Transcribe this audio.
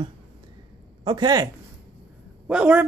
Okay. Well, we're